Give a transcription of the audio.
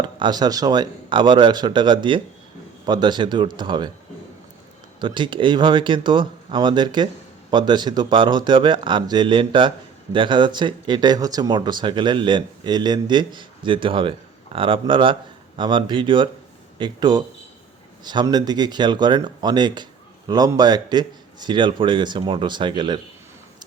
আসার সময় আবারও 100 টাকা দিয়ে পদ্মা সেতু উঠতে হবে। তো ঠিক এইভাবে কিন্তু আমাদেরকে পদ্মা সেতু পার হতে হবে। আর যে লেনটা দেখা যাচ্ছে এটাই হচ্ছে মোটরসাইকেলের লেন, এই লেন দিয়ে যেতে হবে। আর আপনারা আমার ভিডিওর একটু সামনের দিকে খেয়াল করেন, অনেক লম্বা একটি সিরিয়াল পড়ে গেছে মোটরসাইকেলের।